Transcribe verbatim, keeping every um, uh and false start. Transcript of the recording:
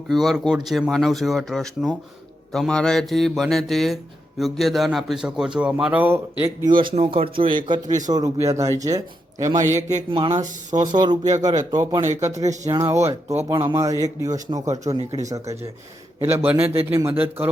QR code છે માનવ સેવા ટ્રસ્ટનો. તમારાથી બને તે યોગ્ય દાન આપી શકો છો. અમારો એક દિવસનો ખર્ચો એકત્રીસો રૂપિયા થાય છે. એમાં એક એક માણસ સો સો રૂપિયા કરે તો પણ એકત્રીસ જણા હોય તો પણ અમારો એક દિવસનો ખર્ચો નીકળી શકે છે. એટલે બને તેટલી મદદ કરો.